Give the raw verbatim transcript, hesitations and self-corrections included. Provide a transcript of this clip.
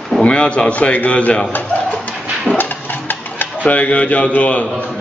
我们要找帅哥的，帅哥叫做。